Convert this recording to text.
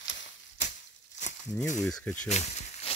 Не выскочил.